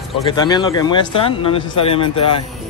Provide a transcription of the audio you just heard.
Porque también lo que muestran no necesariamente hay.